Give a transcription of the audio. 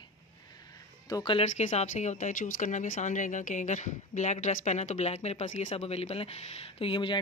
तो कलर्स के हिसाब से ये होता है, चूज़ करना भी आसान रहेगा कि अगर ब्लैक ड्रेस पहना तो ब्लैक मेरे पास ये सब अवेलेबल है। तो ये मुझे।